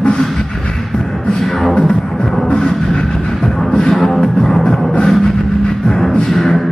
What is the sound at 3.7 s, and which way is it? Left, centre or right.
Music, centre.